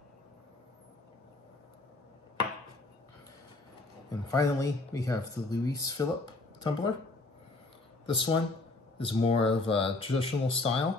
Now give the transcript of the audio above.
And finally, we have the Louis Philippe tumbler. This one is more of a traditional style.